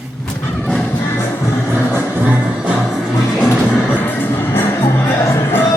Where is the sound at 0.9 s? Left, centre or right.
Left.